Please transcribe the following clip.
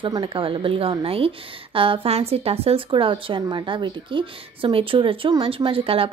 మనకు అవైలబుల్గా ఉన్నాయి. ఫ్యాన్సీ టసల్స్ కూడా వచ్చాయన్నమాట వీటికి. సో మీరు చూడొచ్చు, మంచి మంచి కలర్.